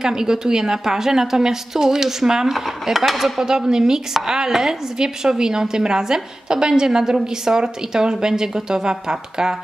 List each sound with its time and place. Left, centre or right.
0.0 s a woman's voice: centre
2.5 s dishes: centre
3.3 s a woman's voice: right